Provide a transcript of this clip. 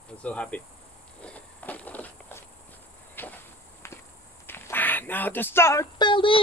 I'm so happy. And now to start building!